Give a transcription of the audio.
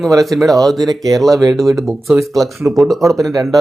എന്ന് പറയുന്ന സിനിമയുടെ ആദ്യ ദിന Kerala world wide box office collection report, അതോടൊപ്പം രണ്ടാം